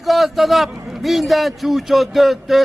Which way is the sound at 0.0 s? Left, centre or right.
Centre.